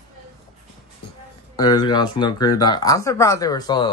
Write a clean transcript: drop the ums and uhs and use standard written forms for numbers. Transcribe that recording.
There's got Snow Creek Dog. I'm surprised they were selling.